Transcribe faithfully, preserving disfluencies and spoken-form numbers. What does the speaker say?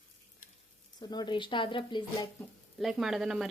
So ನೋಡ್ರಿ, ಇಷ್ಟ ಆದ್ರೆ please like like ಮಾಡೋದನ್ನು ಮರಿ.